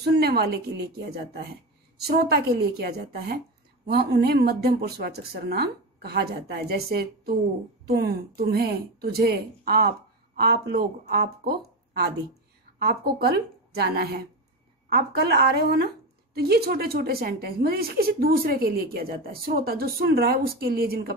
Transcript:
सुनने वाले के लिए किया जाता है, श्रोता के लिए किया जाता है, वह उन्हें मध्यम पुरुषवाचक सर्वनाम कहा जाता है। जैसे तू, तुम, तुम्हें, तुझे, आप, आप लोग, आपको आदि। आपको कल जाना है, आप कल आ रहे हो ना, तो ये छोटे छोटे सेंटेंस मतलब इस किसी दूसरे के लिए किया जाता है, श्रोता जो सुन रहा है उसके लिए, जिनका।